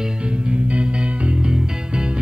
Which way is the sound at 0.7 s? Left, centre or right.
Right.